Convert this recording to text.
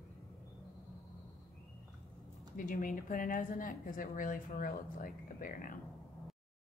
Did you mean to put a nose in it? Because it really, for real, looks like a bear now.